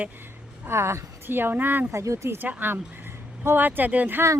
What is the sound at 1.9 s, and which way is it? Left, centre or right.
Speech, right.